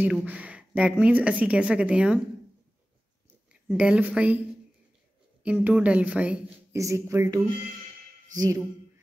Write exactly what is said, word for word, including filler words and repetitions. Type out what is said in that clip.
Zero. That means اسیں کہہ سکدے ہاں del phi into del phi is equal to zero.